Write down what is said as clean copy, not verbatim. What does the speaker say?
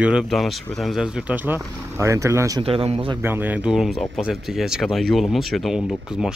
Ko'rib, danishib o'tamiz, aziz yurtdoshlar. Orientirlarni tushuntiradigan bo'lsak, bu yoqda, ya'ni to'g'rimiz Abbos aptekaga chiqadigan yo'limiz, shu yerdan 19.